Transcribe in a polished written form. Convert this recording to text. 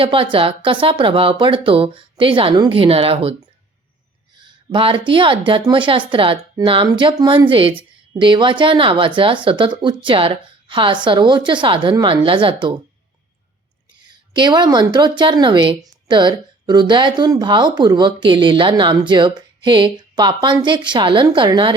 जपाचा कसा प्रभाव पडतो ते जाणून घेणार आहोत. भारतीय अध्यात्मशास्त्रात नामजप म्हणजेच देवाच्या नावाचा सतत उच्चार हा सर्वोच्च साधन मानला जातो. केवळ मंत्रोच्चार नव्हे, तर हृदयातून भावपूर्वक केलेला नामजप हे पापांचे क्षालन करणारे.